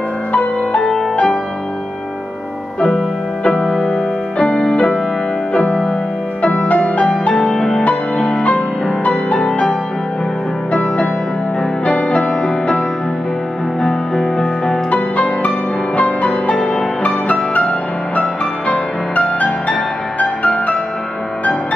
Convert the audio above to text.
(no speech)